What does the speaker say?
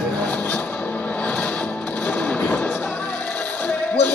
What?